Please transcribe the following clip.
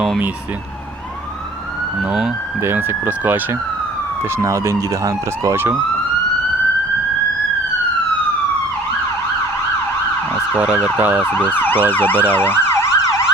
Місці. Ну, дивимося, як проскочить. Тишина, один дідуган проскочив. А скоро верталася десь, когось забирала.